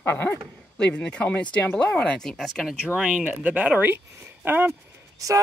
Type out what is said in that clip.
I don't know. Leave it in the comments down below. I don't think that's going to drain the battery. So